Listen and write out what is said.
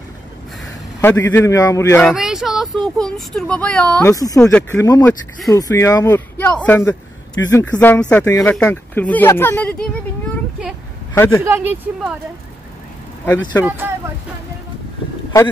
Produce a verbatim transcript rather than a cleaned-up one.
Hadi gidelim Yağmur ya. Araba inşallah soğuk olmuştur baba ya. Nasıl soğuyacak? Klima mı açık soğusun Yağmur? Ya sen de yüzün kızarmış zaten, yanaktan kıpkırmızı olmuş. Sıcaktan ne dediğimi bilmiyorum ki. Hadi. Şuradan geçeyim bari. Hadi çabuk. Çimenler var, çimenlere bak. Hadi.